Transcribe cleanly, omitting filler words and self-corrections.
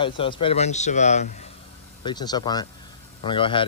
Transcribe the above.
Alright, so I sprayed a bunch of bleach and soap on it. I'm gonna go ahead.